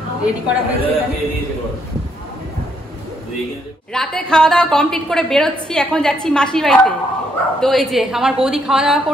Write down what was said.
Ready করা হয়েছে এখানে। রাতে খাওয়া দাওয়া কমপ্লিট করে বেরোচ্ছি, এখন যাচ্ছি মাসির বাড়িতে। তো এই যে আমার বৌদি খাওয়া দাওয়া।